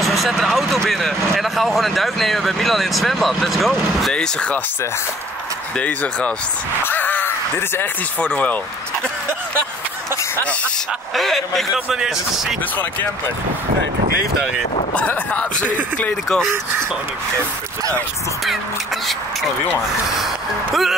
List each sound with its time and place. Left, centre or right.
0.0 s a sound: centre
0.8 s speech: centre
4.1 s speech: centre
5.8 s speech: left
6.8 s caw: left
8.2 s speech: left
11.1 s speech: centre
11.7 s speech: centre
15.0 s speech: left